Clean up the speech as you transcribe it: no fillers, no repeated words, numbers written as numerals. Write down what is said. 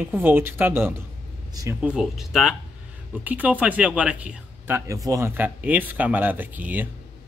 5 volts que tá dando. 5 volts, tá? O que que eu vou fazer agora aqui? Tá? Eu vou arrancar esse camarada aqui.